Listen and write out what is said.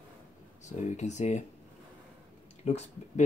So you can see, looks a bit